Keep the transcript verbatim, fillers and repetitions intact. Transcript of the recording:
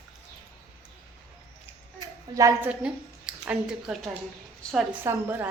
लाल चटणी आणि तिखट चटणी, सॉरी, सांबर.